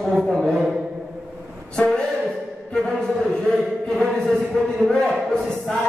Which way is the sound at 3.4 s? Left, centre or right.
Centre.